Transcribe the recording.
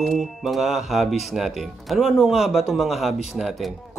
Yung mga hobbies natin. Ano-ano nga ba itong mga hobbies natin?